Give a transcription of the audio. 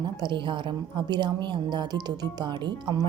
பரிகாரம்: அபிராமி அந்தாதி துதி பாடி அம்மன்.